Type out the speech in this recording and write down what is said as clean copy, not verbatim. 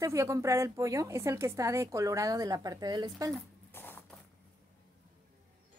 Fui a comprar el pollo, es el que está de colorado de la parte de la espalda.